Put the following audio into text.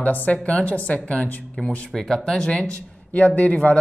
Da secante é secante que multiplica a tangente e a derivada